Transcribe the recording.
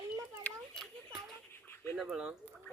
என்ன பழம்?